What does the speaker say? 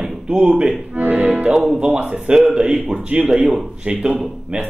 YouTube, então vão acessando aí, curtindo aí o jeitão do Mestre.